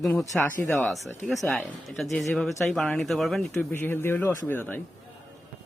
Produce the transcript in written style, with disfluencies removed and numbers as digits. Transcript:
একদম হচ্ছে 80 দেওয়া আছে, ঠিক আছে। এটা যে যেভাবে চাই বানিয়ে নিতে পারবেন, একটু বেশি হেলদি হলেও অসুবিধা নাই।